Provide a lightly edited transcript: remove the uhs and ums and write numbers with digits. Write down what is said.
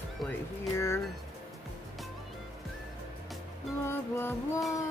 Right here. Blah, blah, blah.